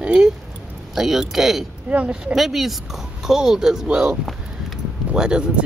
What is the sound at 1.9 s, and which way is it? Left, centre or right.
Speech, centre.